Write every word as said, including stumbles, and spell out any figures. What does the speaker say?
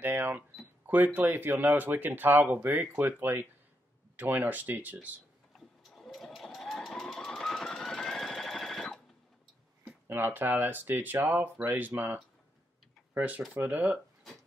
Down quickly. If you'll notice, we can toggle very quickly between our stitches. And I'll tie that stitch off, raise my presser foot up.